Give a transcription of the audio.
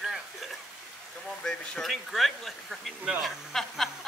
Come on, baby shark. Can Greg lay right? No.